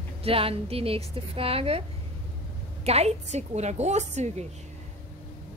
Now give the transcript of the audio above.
Dann die nächste Frage. Geizig oder großzügig?